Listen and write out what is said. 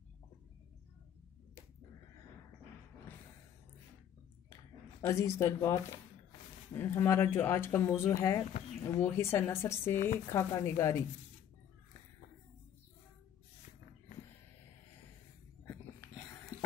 अज़ीज़ तलबात, हमारा जो आज का मौज़ू है वो हिस्सा नसर से खाका निगारी।